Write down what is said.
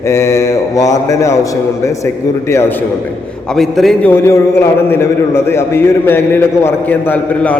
വാർഡന് ആവശ്യമുണ്ട്, സെക്യൂരിറ്റി ആവശ്യമുണ്ട്. അപ്പോൾ ഇത്രയും ജോലി ഒഴിവുകളാണ് നിലവിലുള്ളത്. അപ്പോൾ ഈ ഒരു മേഖലയിലൊക്കെ വർക്ക് ചെയ്യാൻ താല്പര്യമുള്ള.